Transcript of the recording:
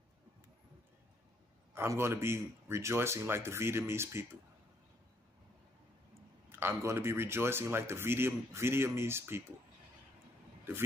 I'm going to be rejoicing like the Vietnamese people. I'm going to be rejoicing like the Vietnamese people. The